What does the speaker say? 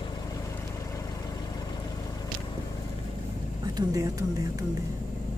Attendez, attendez, attendez.